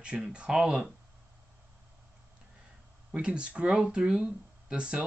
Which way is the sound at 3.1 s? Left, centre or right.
Centre.